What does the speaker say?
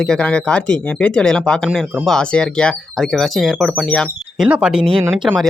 கேட்குறாங்க, கார்த்தி என் பேத்தி வேலையெல்லாம் பார்க்கணும்னு எனக்கு ரொம்ப ஆசையாக இருக்கியா, அதுக்கு ஏதாச்சும் ஏற்பாடு பண்ணியா? இல்லை பாட்டி, நீ நினைக்கிற மாதிரி.